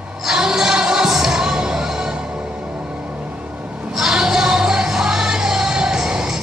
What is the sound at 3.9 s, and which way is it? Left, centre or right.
Music, centre.